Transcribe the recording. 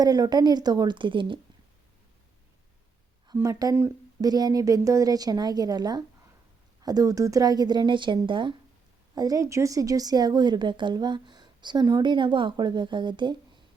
ಲೋಟ ನೀರು ತೊಗೊಳ್ತಿದ್ದೀನಿ. ಮಟನ್ ಬಿರಿಯಾನಿ ಬೆಂದೋದರೆ ಚೆನ್ನಾಗಿರಲ್ಲ, ಅದು ಉದುದ್ರಾಗಿದ್ರೇ ಚೆಂದ. ಆದರೆ ಜ್ಯೂಸಿ ಜ್ಯೂಸಿಯಾಗೂ ಇರಬೇಕಲ್ವ, ಸೊ ನೋಡಿ ನಾವು ಹಾಕ್ಕೊಳ್ಬೇಕಾಗತ್ತೆ.